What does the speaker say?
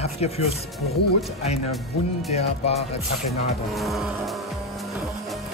Habt ihr fürs Brot eine wunderbare Tapenade.